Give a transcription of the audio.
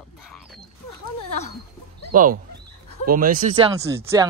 台，好冷哦！哇，我们是这样子这样。